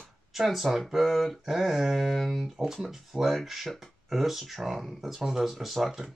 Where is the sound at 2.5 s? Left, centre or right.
Centre.